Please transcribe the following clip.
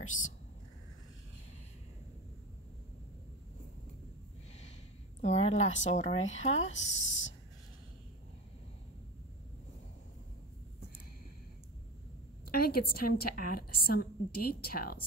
Or las orejas. I think it's time to add some details.